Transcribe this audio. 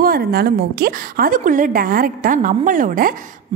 இருந்தாலும் ஓகே, அதுக்குள்ளே டைரெக்டாக நம்மளோட.